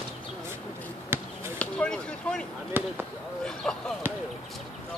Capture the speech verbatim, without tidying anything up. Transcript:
Twenty-two twenty. I made it. Uh,